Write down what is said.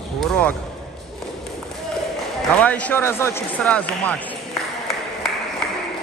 Урок. Давай еще разочек сразу, Макс.